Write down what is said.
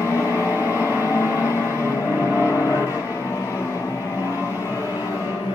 (no speech)